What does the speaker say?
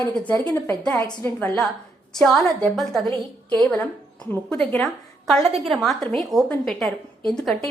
ఆయనకు జరిగిన పెద్ద యాక్సిడెంట్ వల్ల చాలా దెబ్బలు తగిలి కేవలం ముక్కు దగ్గర, కళ్ళ దగ్గర మాత్రమే ఓపెన్ పెట్టారు. ఎందుకంటే